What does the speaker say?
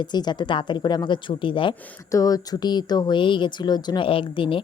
যাতে তাড়াতাড়ি করে আমাকে ছুটি দেয়। তো ছুটি তো হয়েই গেছিলো ওর জন্য একদিনে।